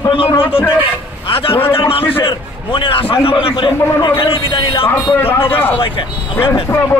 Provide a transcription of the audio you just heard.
মানববন্ধন থেকে হাজার হাজার মানুষের মনের আশা কামনা করে এখানেই বিদায় নিলাম। ধন্যবাদ সবাইকে। আল্লাহ হাফেজ।